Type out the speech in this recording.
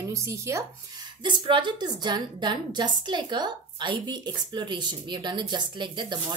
Can you see here? This project is done just like a IB exploration. We have done it just like that. The